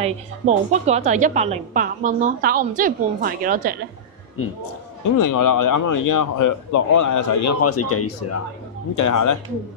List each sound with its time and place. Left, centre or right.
0.0 s a woman's voice: centre
4.4 s a man's voice: left
5.0 s a man's voice: left
8.9 s a man's voice: left